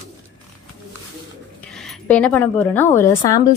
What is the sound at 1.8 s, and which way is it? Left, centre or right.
A woman's voice, centre.